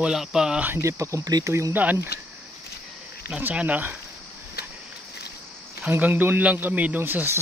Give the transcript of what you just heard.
Wala pa, hindi pa kumpleto yung daan. Na sana hanggang doon lang kami doon sa.